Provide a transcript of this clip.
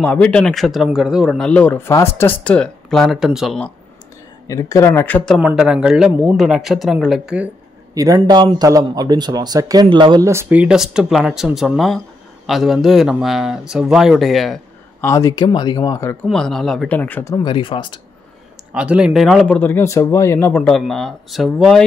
அவிட்ட நட்சத்திரம்ங்கிறது ஒரு நல்ல ஒரு ஃபாஸ்டஸ்ட் பிளானட்டுன்னு சொல்லலாம். இருக்கிற நட்சத்திர மண்டலங்களில் 3 நட்சத்திரங்களுக்கு இரண்டாம் தளம் அப்படின்னு சொல்லுவோம். செகண்ட் லெவலில் ஸ்பீடஸ்ட் பிளானட்ஸ்ன்னு சொன்னால் அது வந்து நம்ம செவ்வாயுடைய ஆதிக்கம் அதிகமாக இருக்கும். அதனால் அவிட்ட நட்சத்திரம் வெரி ஃபாஸ்ட். அதில் இன்றைய நாளை பொறுத்த வரைக்கும் செவ்வாய் என்ன பண்ணுறாருன்னா, செவ்வாய்